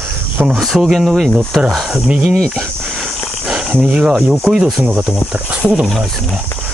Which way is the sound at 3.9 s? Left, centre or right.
Centre.